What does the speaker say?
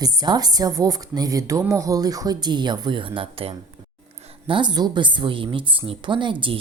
Взявся вовк невідомого лиходія вигнати. На зуби свої міцні понадіявся.